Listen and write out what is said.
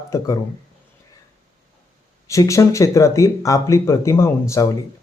करून शिक्षण क्षेत्रातील आपली प्रतिमा उंचावली.